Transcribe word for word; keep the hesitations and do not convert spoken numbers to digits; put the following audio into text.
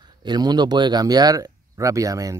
El mundo puede cambiar rápidamente.